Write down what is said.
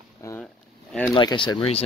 And like I said, Marie's